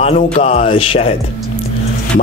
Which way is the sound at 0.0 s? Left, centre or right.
Left.